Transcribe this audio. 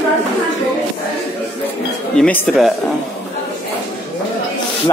You missed a bit.